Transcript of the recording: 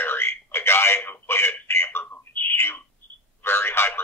A guy who played at Stanford who can shoot very high.